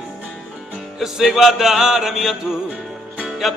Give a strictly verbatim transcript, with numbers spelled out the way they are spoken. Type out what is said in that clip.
Eu sei guardar a minha dor.